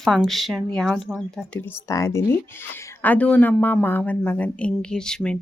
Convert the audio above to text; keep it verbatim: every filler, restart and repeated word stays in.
Function ಯಾವುದು ಅಂತ ತಿಳಿಸ್ತಾ ಇದ್ದೀನಿ. ಅದು ನಮ್ಮ ಮಾವನ ಮಗನ ಎಂಗೇಜ್ಮೆಂಟ್.